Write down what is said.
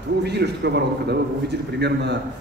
Вы увидели, что такое воронка, да? Вы увидели примерно,